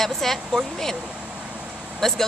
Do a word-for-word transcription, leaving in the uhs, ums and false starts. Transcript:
Habitat for Humanity. Let's go.